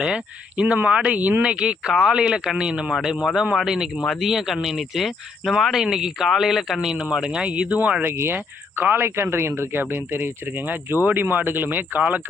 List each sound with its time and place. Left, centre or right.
0.0 s speech: centre
8.0 s speech: right